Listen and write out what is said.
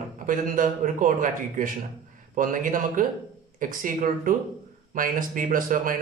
അപ്പോൾ ഇതെന്താ? ഒരു ക്വാഡ്രാറ്റിക് ഇക്വേഷനാണ്. അപ്പോൾ ഒന്നെങ്കിൽ നമുക്ക് x equal to minus b plus or minus.